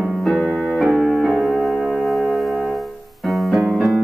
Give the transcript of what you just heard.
(no speech)